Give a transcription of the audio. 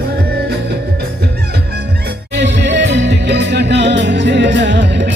এসে টিকিট কাটা আছে।